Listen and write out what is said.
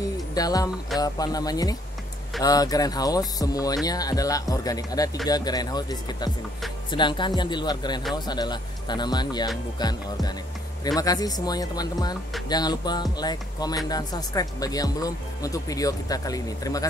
Dalam apa namanya nih, greenhouse semuanya adalah organik. Ada 3 greenhouse di sekitar sini. Sedangkan yang di luar greenhouse adalah tanaman yang bukan organik. Terima kasih semuanya teman-teman. Jangan lupa like, komen, dan subscribe bagi yang belum untuk video kita kali ini. Terima kasih.